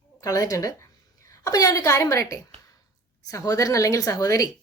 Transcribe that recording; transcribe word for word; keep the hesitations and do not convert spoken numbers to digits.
കളഞ്ഞിട്ടുണ്ട്. അപ്പോൾ ഞാനൊരു കാര്യം പറയട്ടെ, സഹോദരൻ അല്ലെങ്കിൽ സഹോദരി.